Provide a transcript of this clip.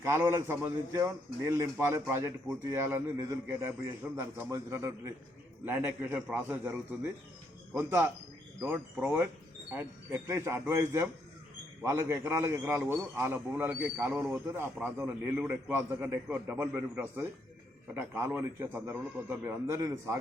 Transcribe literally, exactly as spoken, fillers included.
కాలువలకు సంబంధించి నీళ్లు నింపాలి, ప్రాజెక్టు పూర్తి చేయాలని నిధులు కేటాయింపు చేసినాం. దానికి సంబంధించినటువంటి land acquisition process జరుగుతుంది. కొంత don't provoke and at least advise them. వాళ్ళకి ఎకరాలకు ఎకరాలు పోదు, వాళ్ళ భూములకి కాలువలు పోతుంది. ఆ ప్రాంతంలో నీళ్లు కూడా ఎక్కువ, అంతకంటే ఎక్కువ డబల్ బెనిఫిట్ వస్తుంది. బట్ ఆ కాలువలు ఇచ్చే సందర్భంలో కొంత మీరు అందరినీ.